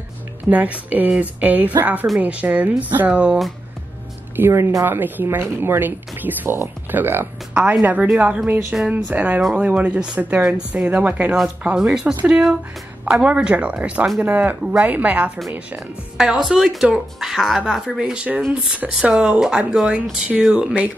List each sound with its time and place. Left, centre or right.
0.5 s speech: right
4.4 s speech: right
16.2 s a woman's voice: centre